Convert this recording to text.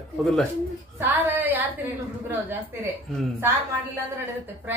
ಹೌದಿಲ್ಲ? ಸಾರ ಯಾರು ತಿನ್ನಲ್ಲ ಹುಡುಗರು ಜಾಸ್ತಿ ರೀ. ಸಾರ್ ಮಾಡ್ಲಿಲ್ಲ ಅಂದ್ರೆ ನಡೆಯುತ್ತೆ. ಫ್ರೈ.